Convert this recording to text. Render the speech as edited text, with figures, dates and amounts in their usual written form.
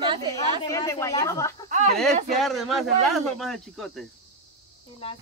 De guayaba. ¿Crees que arde más el lazo o más el chicote? El lazo.